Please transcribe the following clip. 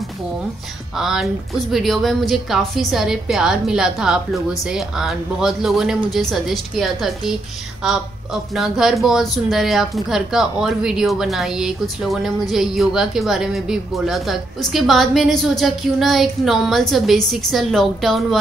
Home and उस video में मुझे काफ़ी सारे प्यार मिला था आप लोगों से एंड बहुत लोगों ने मुझे सजेस्ट किया था कि आप अपना घर बहुत सुंदर है, आप घर का और वीडियो बनाइए। कुछ लोगों ने मुझे योगा के बारे में भी बोला था। उसके बाद मैंने सोचा क्यों ना एक नॉर्मल सा बेसिक सा लॉकडाउन।